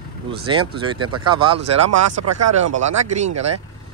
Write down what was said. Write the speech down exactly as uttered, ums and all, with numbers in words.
duzentos e oitenta cavalos, era massa pra caramba, lá na gringa, né?